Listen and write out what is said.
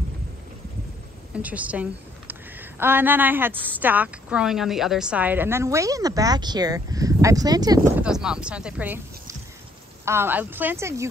Interesting. And then I had stock growing on the other side. And then way in the back here, I planted, look at those mums, aren't they pretty? I planted